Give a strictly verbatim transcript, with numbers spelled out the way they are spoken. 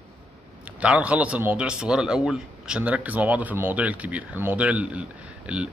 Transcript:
تعال نخلص المواضيع الصغيرة الأول عشان نركز مع بعض في المواضيع الكبيرة، المواضيع ال- ال-